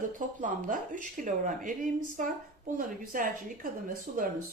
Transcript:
Toplamda 3 kilogram eriğimiz var. Bunları güzelce yıkadım ve sularını